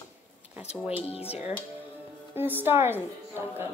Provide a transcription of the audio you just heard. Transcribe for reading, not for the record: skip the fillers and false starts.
That's way easier. And the star isn't that good.